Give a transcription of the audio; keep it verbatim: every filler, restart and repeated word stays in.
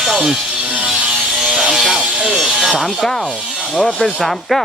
สามเก้า สามเก้าเออเป็นสามเก้า